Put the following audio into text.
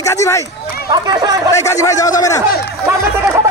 গাজী ভাই, এই গাজী ভাই যাওয়া যাবে না।